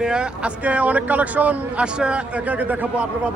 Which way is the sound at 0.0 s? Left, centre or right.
Centre.